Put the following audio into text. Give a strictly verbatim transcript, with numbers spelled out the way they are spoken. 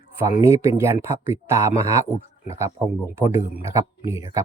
ฝั่งนี้เป็นยันพระปิดตามหาอุดนะครับของหลวงพ่อเดิมนะครับนี่นะครับ